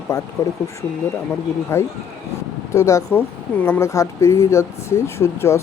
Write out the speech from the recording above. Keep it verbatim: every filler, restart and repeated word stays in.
পাঠ করে খুব সুন্দর আমার গুরু ভাই। তো দেখো, আমরা ঘাট পেরিয়ে যাচ্ছি, সূর্য।